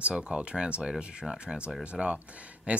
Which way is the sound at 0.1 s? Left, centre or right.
Right.